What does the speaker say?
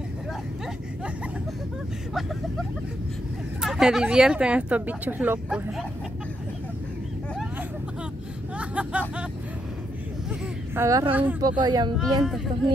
Se divierten estos bichos locos. Agarran un poco de ambiente estos niños.